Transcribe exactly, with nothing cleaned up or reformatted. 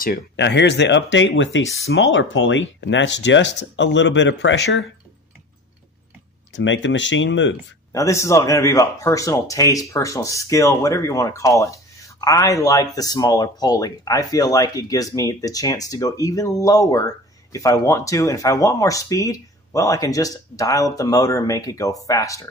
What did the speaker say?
to. Now here's the update with the smaller pulley, and that's just a little bit of pressure to make the machine move. Now this is all gonna be about personal taste, personal skill, whatever you wanna call it. I like the smaller pulley. I feel like it gives me the chance to go even lower if I want to, and if I want more speed, well, I can just dial up the motor and make it go faster.